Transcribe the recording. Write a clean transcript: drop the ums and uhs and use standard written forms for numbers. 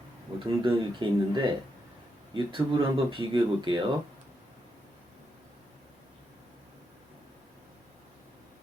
뭐 등등 이렇게 있는데 유튜브로 한번 비교해 볼게요.